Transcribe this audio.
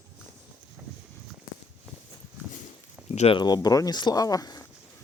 Джерело Броніслава.